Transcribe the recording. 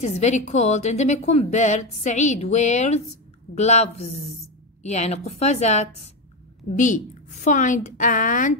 Is very cold، عندما يكون برد، سعيد wears gloves، يعني قفازات. B. Find and.